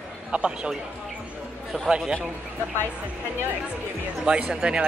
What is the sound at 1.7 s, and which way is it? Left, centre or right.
Speech, centre.